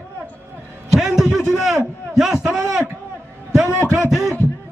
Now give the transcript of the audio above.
Kendi gücüne yaslanarak demokratik.